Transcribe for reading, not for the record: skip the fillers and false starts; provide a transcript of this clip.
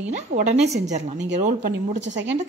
உடனே செஞ்சிடலாம். நீங்கள் ரோல் பண்ணி முடிச்ச செகண்டு.